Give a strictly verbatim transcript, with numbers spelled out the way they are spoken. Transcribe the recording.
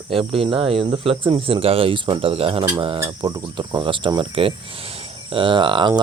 எப்படின்னா, இது வந்து ஃப்ளெக்ஸ் மிஷினுக்காக யூஸ் பண்ணுறதுக்காக நம்ம போட்டு கொடுத்துருக்கோம் கஸ்டமருக்கு. அங்கே.